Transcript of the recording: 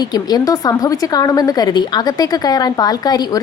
എന്തോ സംഭവിച്ചു കാണുമെന്ന് കരുതി അകത്തേക്ക് കയറാൻ പാൽക്കാരി ഒരു